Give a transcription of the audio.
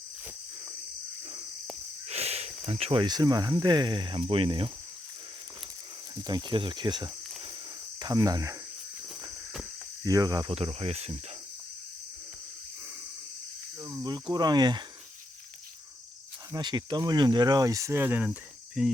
난초가 있을만 한데 안 보이네요. 일단 계속해서 탐란을 이어가 보도록 하겠습니다. 물고랑에 하나씩 떠물려 내려와 있어야 되는데.